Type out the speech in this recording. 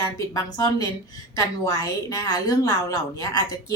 การปิดบังซ่อนเร้นกันไว้นะคะ เรื่องราวเหล่านี้อาจจะเกี่ยว